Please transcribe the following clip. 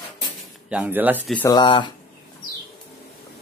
Yang jelas di sela.